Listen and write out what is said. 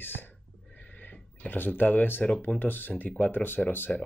El resultado es 0.6400.